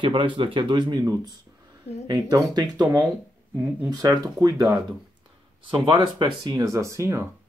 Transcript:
Quebrar isso daqui a 2 minutos. Então tem que tomar um certo cuidado. São várias pecinhas assim, ó.